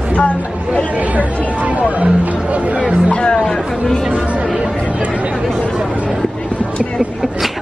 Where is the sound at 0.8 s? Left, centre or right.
Right.